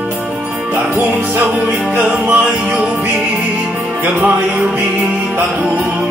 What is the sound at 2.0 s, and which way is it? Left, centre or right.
Music, right.